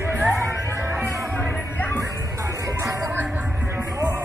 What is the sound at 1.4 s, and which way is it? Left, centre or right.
Music, left.